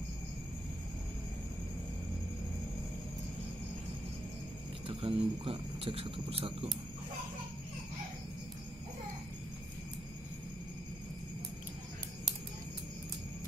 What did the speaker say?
Kita akan buka, cek satu persatu.